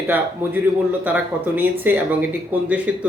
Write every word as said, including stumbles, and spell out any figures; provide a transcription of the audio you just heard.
এটা মজুরি মূল্য তারা কত নিয়েছে এবং এটি কোন দেশের।